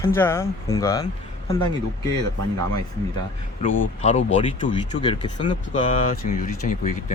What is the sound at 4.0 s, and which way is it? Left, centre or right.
Speech, left.